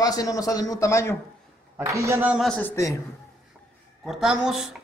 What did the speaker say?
Base no nos sale el mismo tamaño. Aquí ya nada más cortamos.